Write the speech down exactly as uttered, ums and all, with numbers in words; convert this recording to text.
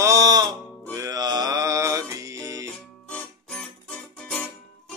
Where I be.